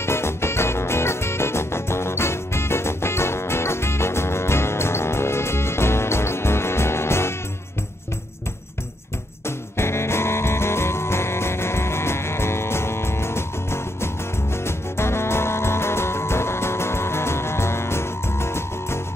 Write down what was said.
(no speech)